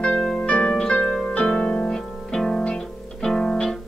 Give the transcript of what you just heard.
(no speech)